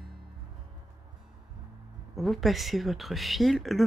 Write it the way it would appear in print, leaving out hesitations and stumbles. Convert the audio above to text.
Vous passez votre fil le